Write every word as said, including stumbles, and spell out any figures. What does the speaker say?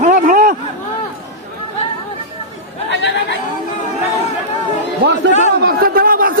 বক্সে।